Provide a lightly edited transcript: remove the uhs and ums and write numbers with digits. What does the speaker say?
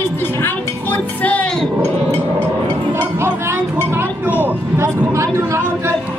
Richtig anbrutzeln! Da braucht er ein Kommando. Das Kommando lautet: